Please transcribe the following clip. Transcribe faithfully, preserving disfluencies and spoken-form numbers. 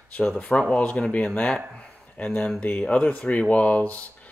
So the front wall is gonna be in that, and then the other three walls.